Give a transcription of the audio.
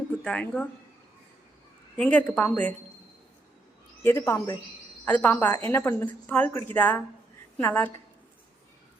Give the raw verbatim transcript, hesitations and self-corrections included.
புத்தா எங்கோ? எங்கே இருக்கு பாம்பு? எது பாம்பு? அது பாம்பா? என்ன பண்ணுது? பால் குடிக்குதா? நல்லா இருக்கு.